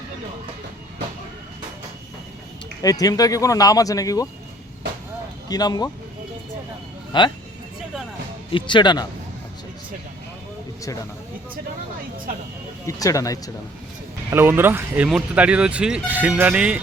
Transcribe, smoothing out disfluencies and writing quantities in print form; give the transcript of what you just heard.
এই থিমটার কি কোনো নাম আছে নাকি গো? কি নাম গো? হ্যাঁ, ইচ্ছে ডানা। আচ্ছা, ইচ্ছে ডানা, ইচ্ছে ডানা, ইচ্ছে ডানা। হ্যালো বন্ধুরা, এই মুহূর্তে দাঁড়িয়ে রয়েছি সিন্দ্রানী।